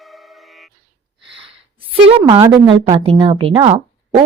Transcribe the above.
சில மாதங்கள் பார்த்தீங்க அப்படின்னா.